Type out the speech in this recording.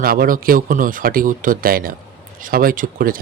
আবারও কেউ কোনো সঠিক উত্তর দেয় না, সবাই চুপ করে থাকে।